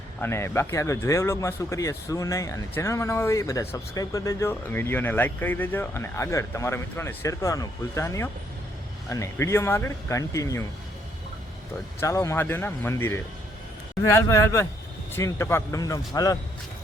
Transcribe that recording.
અને બાકી આગળ જોઈએ વ્લોગમાં શું કરીએ શું નહીં. અને ચેનલમાં નવા હોય બધા સબસ્ક્રાઈબ કરી દેજો, વિડીયોને લાઇક કરી દેજો અને આગળ તમારા મિત્રોને શેર કરવાનું ભૂલતા નહીં હો. અને વિડીયોમાં આગળ કન્ટિન્યુ. તો ચાલો મહાદેવના મંદિરે. હાલ ભાઈ, હાલ ભાઈ, છીન ટપાક ડમડમ, હાલો.